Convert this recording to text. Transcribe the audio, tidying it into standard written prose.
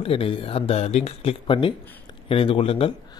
அந்த link click பண்ணி இணைந்து கொள்ளுங்கள்.